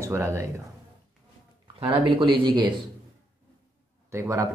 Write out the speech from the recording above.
Answer आ जाएगा। था ना बिल्कुल इजी केस। तो एक बार आप।